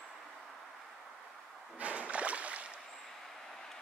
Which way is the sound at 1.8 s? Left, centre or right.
Right.